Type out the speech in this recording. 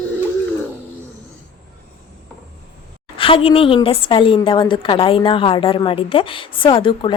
ಹಾಗೆಯೇ ಇಂಡಸ್ ವ್ಯಾಲಿಯಿಂದ ಒಂದು ಕಡಾಯಿನ ಆರ್ಡರ್ ಮಾಡಿದ್ದೆ. ಸೊ ಅದು ಕೂಡ.